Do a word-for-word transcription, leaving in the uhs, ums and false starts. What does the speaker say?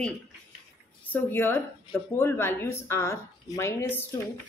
So here the pole values are minus two.